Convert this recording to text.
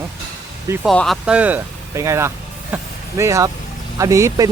Before after เป็นไงล่ะ นี่ครับ อันนี้เป็น